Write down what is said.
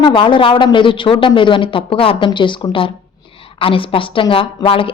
వాళ్ళు రావడం లేదు, చూడడం లేదు అని తప్పుగా అర్థం చేసుకుంటారు అని స్పష్టంగా వాళ్ళకి.